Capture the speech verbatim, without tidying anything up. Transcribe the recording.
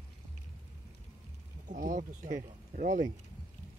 Okay, rolling.